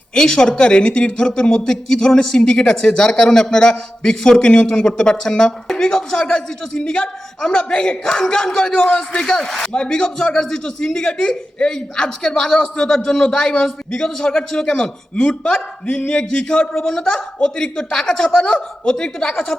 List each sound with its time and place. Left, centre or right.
0.1 s speech: centre